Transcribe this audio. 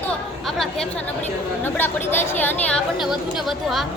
તો આપણા ફેફસા નબળા પડી જાય છે અને આપણને વધુ ને વધુ હાફ.